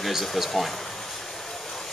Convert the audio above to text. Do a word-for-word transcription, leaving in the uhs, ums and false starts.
News at this point.